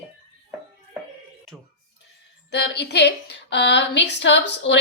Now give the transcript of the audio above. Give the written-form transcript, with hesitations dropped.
तर इथे mixed herbs.